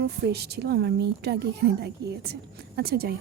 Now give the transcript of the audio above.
Fresh ছিল। আমার মেয়ে একটু আগে এখানে দাগিয়ে গেছে। আচ্ছা যাই।